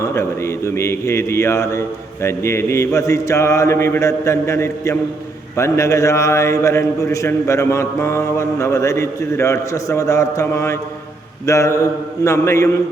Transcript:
അവരേതുമേ ഖേദിയാതെ തന്നെ നീ വസിച്ചാലും ഇവിടെ തന്നെ നിത്യം. പന്നഗശായി പരൻ പുരുഷൻ പരമാത്മാവന്നവതരിച്ചത് രാക്ഷസപദാർത്ഥമായി നമ്മയും.